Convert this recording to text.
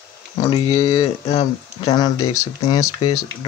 और ये आप चैनल देख सकते हैं स्पेस।